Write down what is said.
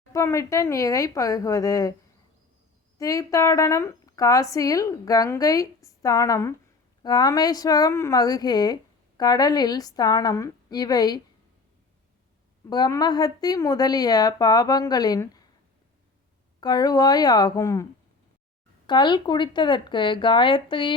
கர்ப்பமிட்ட நீரை பருகுவது. தீர்த்தாடனம் காசியில் கங்கை ஸ்நானம், இராமேஸ்வரமருகே கடலில் ஸ்நானம் இவை பிரம்மஹத்தி முதலிய பாபங்களின் கழுவாய் ஆகும். கள் குடித்ததற்கு காயத்ரி.